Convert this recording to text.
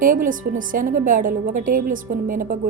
Table spoon శనగబేడలు, 1 table spoon మినపగుళ్ళు.